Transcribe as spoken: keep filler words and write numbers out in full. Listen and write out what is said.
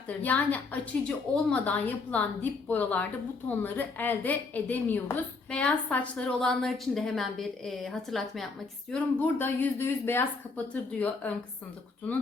Yani açıcı olmadan yapılan dip boyalarda bu tonları elde edemiyoruz. Beyaz saçları olanlar için de hemen bir e, hatırlatma yapmak istiyorum. Burada yüzde yüz beyaz kapatır diyor ön kısımda kutunun.